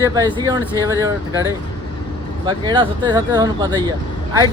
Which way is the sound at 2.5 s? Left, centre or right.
Centre.